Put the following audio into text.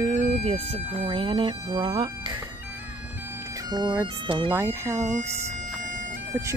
This granite rock towards the lighthouse, which you